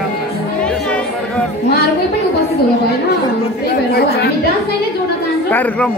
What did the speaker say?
उहाँहरू कोही पनि उपस्थित हुनु भएन, त्यही भएर अब हामी डान्सलाई नै जोड्न चाहन्छौँ। कार्यक्रम।